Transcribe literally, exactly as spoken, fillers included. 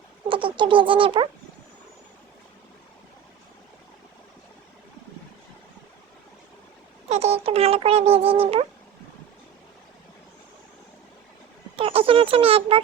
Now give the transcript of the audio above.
এটাকে একটু ভেজে নেব। তো এটাকে একটু ভালো করে ভেজে নেব। তো এখানে হচ্ছে আমি এক বক্স।